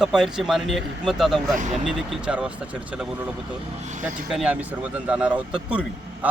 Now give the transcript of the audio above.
सफायरचे माननीय हिकमतदादा उढाण यांनी देखील 4 वाजता चर्चेला बोलवलं होतं. त्या ठिकाणी आम्ही सर्वजण जाणार आहोत. तत्पूर्वी.